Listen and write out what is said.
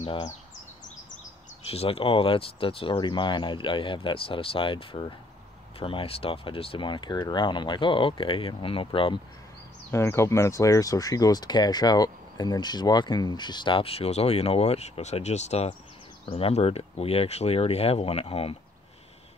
she's like, oh, that's already mine. I have that set aside for my stuff. I just didn't want to carry it around. I'm like, oh, okay, you know, no problem. And then a couple minutes later, so she goes to cash out, and then she's walking, and she stops. She goes, oh, you know what? She goes, I just remembered we actually already have one at home.